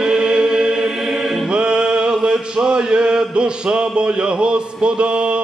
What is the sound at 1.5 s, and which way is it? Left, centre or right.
Music, right.